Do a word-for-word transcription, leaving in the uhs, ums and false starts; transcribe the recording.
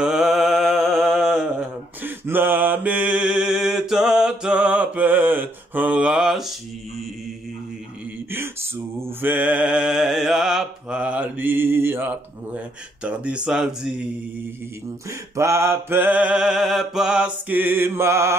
Nan mitan tanpèt anraje, Sovè a pale ak mwen, tande sa l di, pa pè paske ma.